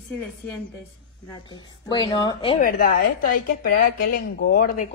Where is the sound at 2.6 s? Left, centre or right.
Left.